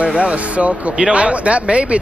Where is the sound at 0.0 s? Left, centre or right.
Right.